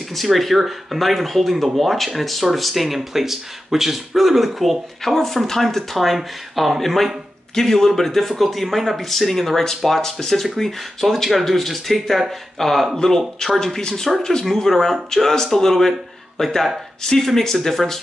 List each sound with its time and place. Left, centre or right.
0.1 s speech: centre
7.5 s speech: centre